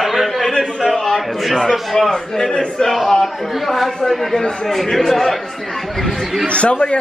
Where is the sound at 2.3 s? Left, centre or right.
Centre.